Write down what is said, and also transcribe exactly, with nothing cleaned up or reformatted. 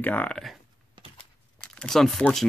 Guy. It's unfortunate.